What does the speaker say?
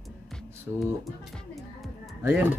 So, ayun.